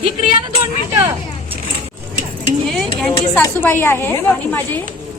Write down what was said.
इकडे या ना 2 मिनिटं. हे यांची सासूबाई आहे आणि माझे.